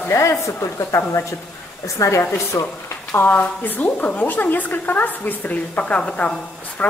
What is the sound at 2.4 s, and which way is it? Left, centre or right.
A woman's voice, left.